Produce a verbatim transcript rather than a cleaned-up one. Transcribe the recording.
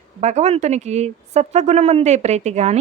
భగవంతునికి సత్వగుణమందే ప్రీతి గాని.